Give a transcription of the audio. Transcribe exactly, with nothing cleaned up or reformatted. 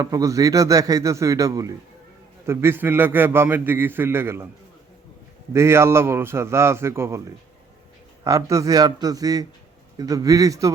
আপনাকে যেটা দেখাইতেছে ওইটা বলি। তো বিসমিল্লাহকে বামের দিকে চলে গেলাম, দেখি আল্লাহ ভরসা, যা আছে কপালে। হাঁটতেছি হাঁটতেছি, কিন্তু ব্রিজ তো।